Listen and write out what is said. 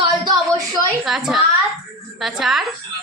জল তো অবশ্যই। আচ্ছা। ভাত। আচ্ছা, আর?